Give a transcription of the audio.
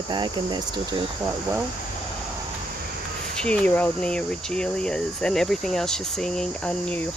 bag and they're still doing quite well. Few-year-old Neoregelias, and everything else you're seeing are new